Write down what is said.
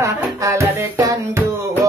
Alah dekan juo.